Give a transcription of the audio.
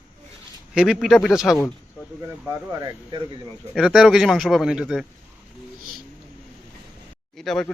Heavy পিটা পিটা ছাগল। 6 দোকানে 12 আর 1 13 কেজি মাংস। এটা 13 কেজি মাংস পাবেন এটাতে। এটা আবার একটু।